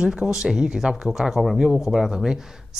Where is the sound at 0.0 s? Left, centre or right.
Centre.